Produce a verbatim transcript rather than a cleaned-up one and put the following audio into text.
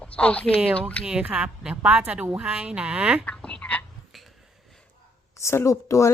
โอเค โอเคครับ เดี๋ยวป้าจะดูให้นะ สรุปตัว